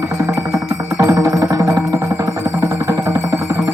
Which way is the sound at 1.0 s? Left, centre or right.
Right.